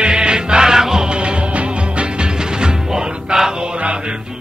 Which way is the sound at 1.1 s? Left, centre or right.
Right.